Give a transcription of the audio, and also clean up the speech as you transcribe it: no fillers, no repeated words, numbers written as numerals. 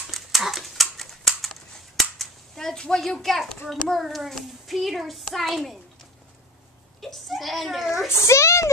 That's what you get for murdering Peter Simon. It's Sander. Sander!